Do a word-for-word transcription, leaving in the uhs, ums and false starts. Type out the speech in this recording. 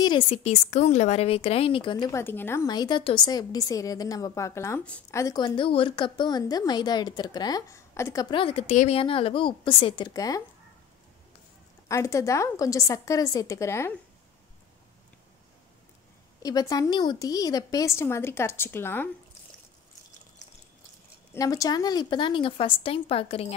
ரெசிபீஸ்க்கு உங்களை வரவேற்கிறேன். இன்றைக்கி வந்து பார்த்திங்கன்னா மைதா தோசை எப்படி செய்கிறதுன்னு நம்ம பார்க்கலாம். அதுக்கு வந்து ஒரு கப்பு வந்து மைதா எடுத்துருக்கிறேன். அதுக்கப்புறம் அதுக்கு தேவையான அளவு உப்பு சேர்த்துருக்கேன். அடுத்ததாக கொஞ்சம் சர்க்கரை சேர்த்துக்கிறேன். இப்போ தண்ணி ஊற்றி இதை பேஸ்ட் மாதிரி கரைச்சிக்கலாம். நம்ம சேனல் இப்போ தான் நீங்கள் ஃபஸ்ட் டைம் பார்க்குறீங்க.